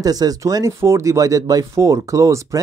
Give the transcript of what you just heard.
Parenthesis 24 divided by 4 close.